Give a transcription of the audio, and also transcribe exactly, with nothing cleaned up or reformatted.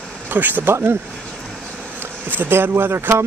Push the button. If the bad weather comes,